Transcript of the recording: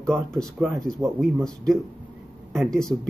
God prescribes is what we must do. And disobedience.